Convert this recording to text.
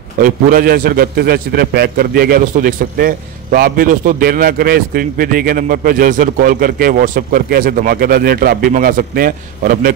और ये पूरा जनरेटर गत्ते से अच्छी तरह पैक कर दिया गया दोस्तों, देख सकते हैं। तो आप भी दोस्तों देर ना करें, स्क्रीन पे दिए गए नंबर पर जल्द से जल्द कॉल करके, व्हाट्सअप करके ऐसे धमाकेदार जनरेटर आप भी मंगा सकते हैं और अपने।